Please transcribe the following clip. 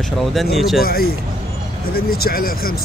وذنيك الرباعية هذنيك على 5.